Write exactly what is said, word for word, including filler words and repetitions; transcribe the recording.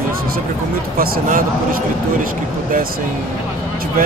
Isso. Eu sempre fui muito fascinado por escritores que pudessem, tivessem.